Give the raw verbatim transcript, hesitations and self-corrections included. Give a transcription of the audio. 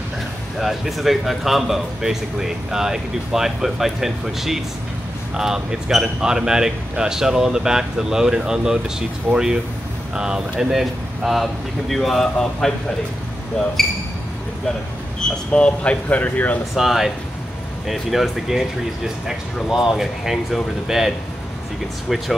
Uh, this is a, a combo, basically. Uh, it can do five foot by ten foot sheets. Um, it's got an automatic uh, shuttle on the back to load and unload the sheets for you. Um, and then um, you can do a, a pipe cutting. So it's got a, a small pipe cutter here on the side. And if you notice, the gantry is just extra long and it hangs over the bed, so you can switch over.